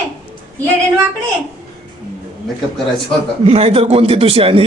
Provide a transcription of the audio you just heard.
येडेन वाकडे. मेकअप करायचा होता. नाहीतर कोणती तू शहाणी.